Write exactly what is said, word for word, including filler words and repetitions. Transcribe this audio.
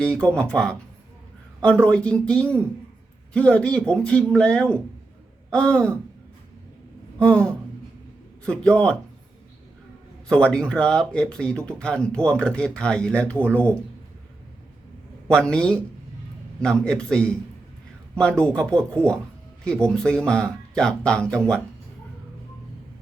ๆก็มาฝาก อร่อยจริงๆ เชื่อที่ผมชิมแล้ว เออ เออ สุดยอด สวัสดีครับ เอฟ ซี ทุกๆท่านทั่วประเทศไทยและทั่วโลก วันนี้ นำ เอฟ ซี มาดูข้าวโพดคั่วที่ผมซื้อมาจากต่างจังหวัด